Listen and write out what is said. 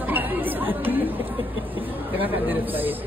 Terima kasih.